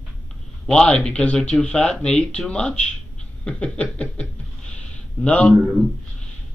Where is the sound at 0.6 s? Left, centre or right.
Centre.